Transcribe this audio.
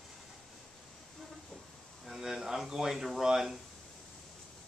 And then I'm going to run.